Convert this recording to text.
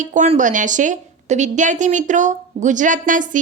કોણ બન્યા છે? તો વિદ્યાર્થી મિત્રો, ગુજરાતના